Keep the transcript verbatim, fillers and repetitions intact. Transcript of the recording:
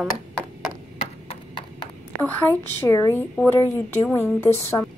Oh, hi, Cherry. What are you doing this summer?